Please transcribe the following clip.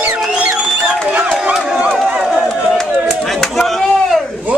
Najua.